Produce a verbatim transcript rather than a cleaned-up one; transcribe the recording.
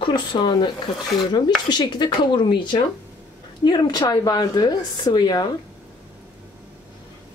Kuru soğanı katıyorum. Hiçbir şekilde kavurmayacağım. Yarım çay bardağı sıvı yağ.